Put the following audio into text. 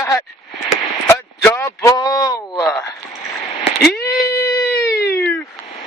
Got a double. Eee!